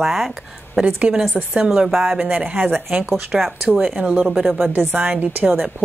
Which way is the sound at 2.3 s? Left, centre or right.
Right.